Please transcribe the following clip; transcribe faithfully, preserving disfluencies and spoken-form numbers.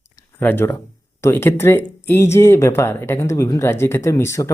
রাজ্যটা। তো এক্ষেত্রে এই যে ব্যাপার, এটা কিন্তু বিভিন্ন রাজ্যের ক্ষেত্রে মিশ্র একটা।